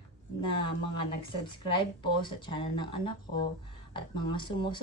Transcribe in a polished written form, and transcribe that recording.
Na mga nag-subscribe po sa channel ng anak ko at mga sumusuporta.